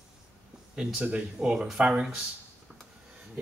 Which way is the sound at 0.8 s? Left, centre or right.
Right.